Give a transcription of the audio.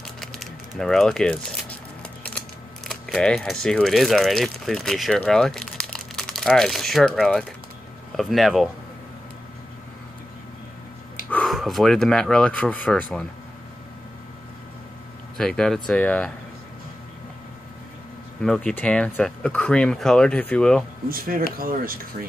And the relic is... Okay, I see who it is already. Please be a shirt relic. Alright, it's a shirt relic of Neville. Whew, avoided the mat relic for the first one. Take that. It's a milky tan. It's a cream colored, if you will. Whose favorite color is cream?